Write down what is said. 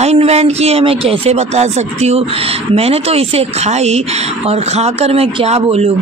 Invent की है मैं कैसे बता सकती हूँ। मैंने तो इसे खाई और खाकर मैं क्या बोलूँ।